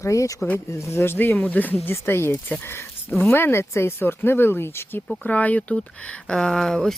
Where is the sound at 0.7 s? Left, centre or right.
Left.